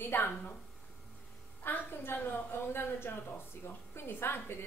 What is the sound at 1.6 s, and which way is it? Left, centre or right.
A woman's voice, left.